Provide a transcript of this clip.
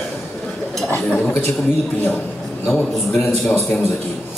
Eu nunca tinha comido pinhão, não dos grandes que nós temos aqui.